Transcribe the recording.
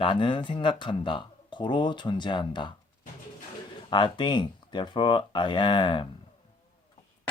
나는 생각한다. 고로 존재한다. I think, therefore I am.